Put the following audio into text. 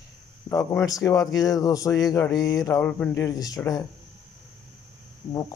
Documents की बात की जाए तो दोस्तों ये गाड़ी रावलपिंडी रजिस्टर्ड है। बुक।